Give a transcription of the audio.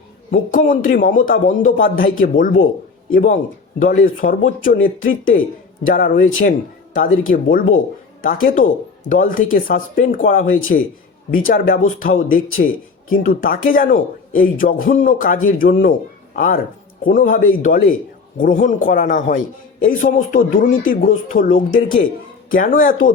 মুখ্যমন্ত্রী মমতা বন্দ্যোপাধ্যায়কে বলবো এবং দলের সর্বোচ্চ নেতৃত্বে যারা রয়েছেন তাদেরকে বলবো, তাকে তো দল থেকে সাসপেন্ড করা হয়েছে, বিচার ব্যবস্থাও দেখছে, কিন্তু তাকে যেন এই জঘন্য কাজের জন্য আর কোনোভাবেই দলে গ্রহণ করা না হয়। এই সমস্ত দুর্নীতিগ্রস্ত লোকদেরকে কেন এত